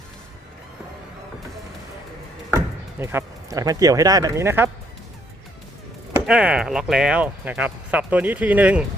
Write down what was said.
นี่ครับมันเกี่ยวให้ได้แบบนี้นะครับ ล็อกแล้วนะครับ สับตัวนี้ทีหนึ่ง